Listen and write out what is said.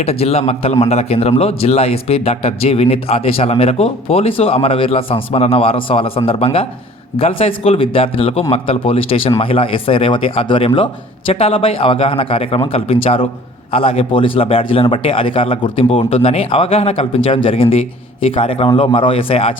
జిల్లా మక్తల్ మండల కేంద్రంలో జిల్లా SP doctor G Vineet ఆదేశాల మేరకు పోలీసు అమరవీరుల సంస్మరణ వారోత్సవాల సందర్భంగా girls high school విద్యార్థినులకు Makthal police station మహిళా ఎస్ఐ రేవతి ఆధ్వర్యంలో చట్టాలపై అవగాహన కార్యక్రమం కల్పించారు. అలాగే పోలీసుల బ్యాడ్జీలను బట్టి అధికారుల గుర్తింపు ఉంటుందని అవగాహన కల్పించడం జరిగింది. ఈ కార్యక్రమంలో మరో ఎస్ఐ.